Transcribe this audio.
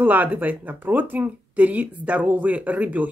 Выкладывает на противень 3 здоровые рыбехи.